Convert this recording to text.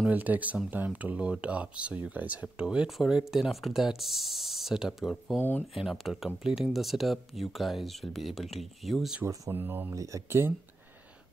Will take some time to load up, so you guys have to wait for it. Then after that, set up your phone, and after completing the setup, you guys will be able to use your phone normally again.